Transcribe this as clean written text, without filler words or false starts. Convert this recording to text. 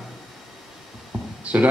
Saudara.